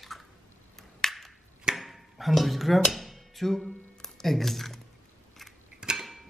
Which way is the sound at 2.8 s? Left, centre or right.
Centre.